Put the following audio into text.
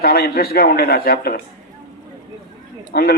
చాలా ఇంట్రెస్ట్గా ఉండేది ఆ చాప్టర్. అందులో.